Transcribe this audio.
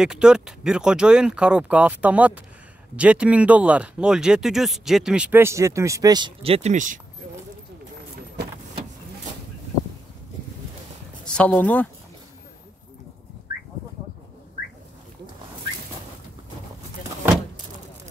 2.4, бир кожоюн, коробка автомат, 7000 доллар, 0700 75 75 70. Салону.